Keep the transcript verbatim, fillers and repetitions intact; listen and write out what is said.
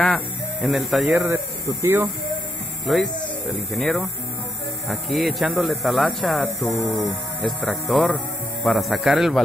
En el taller de tu tío Luis, el ingeniero, aquí echándole talacha a tu extractor para sacar el valor.